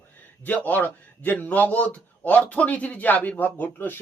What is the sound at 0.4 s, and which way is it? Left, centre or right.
A man's voice, left.